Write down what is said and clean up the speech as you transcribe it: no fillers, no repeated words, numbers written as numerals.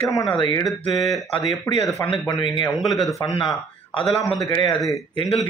விக்ரமன் அதை எடுத்து அது எப்படி அது ஃபன்னுக்கு பண்ணுவீங்க, உங்களுக்கு அது ஃபன்னா, அதெல்லாம் வந்து கிடையாது, எங்களுக்கு.